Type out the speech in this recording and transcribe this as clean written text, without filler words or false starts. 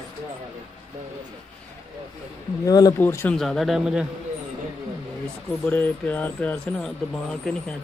ये वाला पोर्शन ज़्यादा डैमेज है, इसको बड़े प्यार प्यार से ना दबा के नहीं।